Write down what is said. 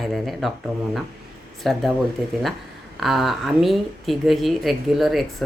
राहिलेलं आहे. डॉक्टर मोना, श्रद्धा बोलते तिला. आम्ही तिघंही रेग्युलर.